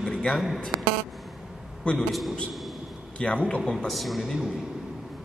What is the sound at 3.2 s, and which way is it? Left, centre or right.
Speech, left.